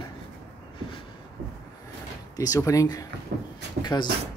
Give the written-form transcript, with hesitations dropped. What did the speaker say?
This opening, because